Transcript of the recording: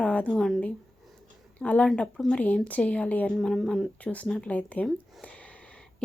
రాదు అండి. అలాంటప్పుడు మరి ఏం చేయాలి అని మనం చూసినట్లయితే.